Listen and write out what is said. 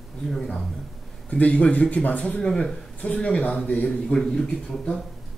서술형이 나오면. 근데 이걸 이렇게만 서술형에 나왔는데 얘를 이걸 이렇게 풀었다?